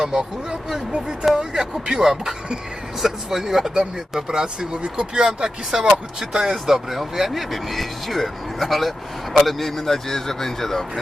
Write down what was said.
Samochód? No, mówi, to ja kupiłam. Zadzwoniła do mnie do pracy i mówi, kupiłam taki samochód, czy to jest dobry? Ja mówię, ja nie wiem, nie jeździłem, no ale miejmy nadzieję, że będzie dobry.